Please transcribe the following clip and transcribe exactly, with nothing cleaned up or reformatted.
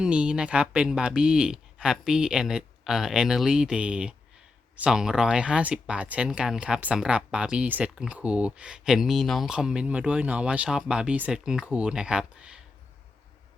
นี้นะครับเป็นบาร์บี้ Happy Energy Day สองร้อยห้าสิบ บาทเช่นกันครับสำหรับบาร์บี้เซตคุณครู เห็นมีน้องคอมเมนต์มาด้วยเนาะว่าชอบบาร์บี้เซตคุณครูนะครับ